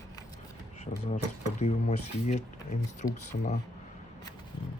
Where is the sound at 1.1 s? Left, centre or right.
Centre.